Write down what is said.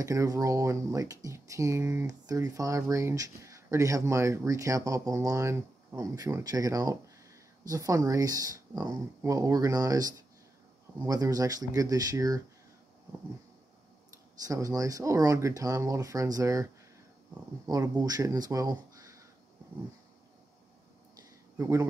Second overall in like 18:35 range. I already have my recap up online if you want to check it out. It was a fun race, well organized. Weather was actually good this year, so that was nice. All around good time, a lot of friends there, a lot of bullshitting as well. We don't